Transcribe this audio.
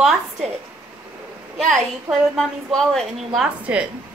Lost it. Yeah, you play with mommy's wallet and you lost it.